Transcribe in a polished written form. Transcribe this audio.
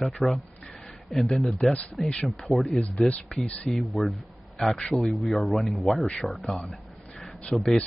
And then the destination port is this PC where actually we are running Wireshark on. So basically